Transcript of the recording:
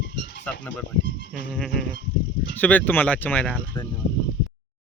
7 number फाटी. शुभेच्छा तुम्हाला आजच्या मैदानाला. धन्यवाद.